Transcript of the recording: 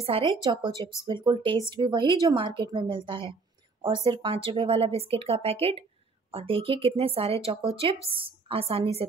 सारे choco chips, बिल्कुल test भी वही जो मार्केट में मिलता है, और सिर्फ 5 रुपये वाला बिस्किट का पैकेट। और देखिए कितने सारे चोको चिप्स आसानी से।